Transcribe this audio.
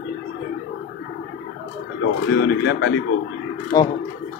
لاہور جدوں نکلیا، پہلی پوک ملی۔ آہو۔